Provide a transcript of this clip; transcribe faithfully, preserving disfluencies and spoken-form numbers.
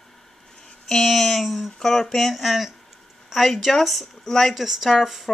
and color pen, and I just like to start from.